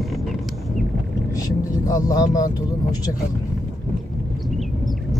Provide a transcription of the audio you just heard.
Şimdilik Allah'a emanet olun. Hoşça kalın.